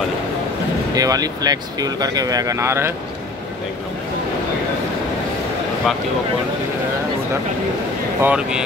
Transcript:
ये वाली flex fuel करके वैगन are है, देख लो। बाकी वो कौन सी है उधर और भी है।